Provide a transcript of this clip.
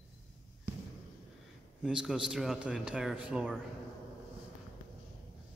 And this goes throughout the entire floor.